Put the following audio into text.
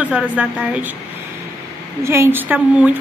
Horas da tarde. Gente, tá muito